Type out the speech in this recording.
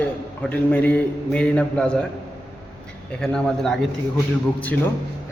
Hotel Marina plaza. এখানে আমাদের আগে থেকে হোটেল বুক ছিল।